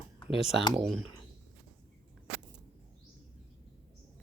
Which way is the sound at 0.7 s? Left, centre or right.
Centre.